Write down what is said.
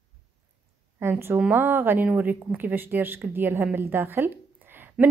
هانتوما غادي نوريكم كيفاش داير الشكل ديالها من الداخل. من.